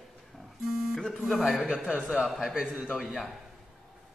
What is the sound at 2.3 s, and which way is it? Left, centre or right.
Speech, centre.